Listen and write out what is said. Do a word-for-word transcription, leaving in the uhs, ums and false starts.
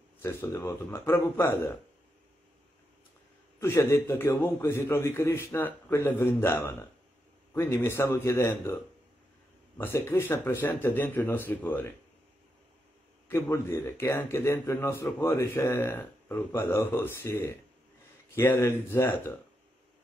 Sesto devoto: ma Prabhupada, tu ci hai detto che ovunque si trovi Krishna, quello è Vrindavana. Quindi mi stavo chiedendo, ma se Krishna è presente dentro i nostri cuori, che vuol dire? Che anche dentro il nostro cuore c'è Prabhupada? Oh sì, chi ha realizzato.